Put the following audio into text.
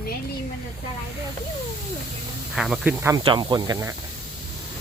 ไหนลิงมันสไลเดอร์ปิ้ว พามาขึ้นถ้ำจอมพลกันนะ